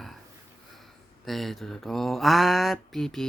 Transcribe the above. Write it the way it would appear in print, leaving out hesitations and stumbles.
네, 아, 비비.